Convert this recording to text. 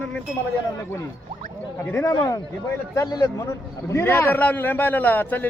नाही, तुम्हाला देणार नाही कोणी. दे ना मग. हे बैल चाललेले आहेत म्हणून. दे ना. मी लावलेलं आहे बैलाला चाललेले.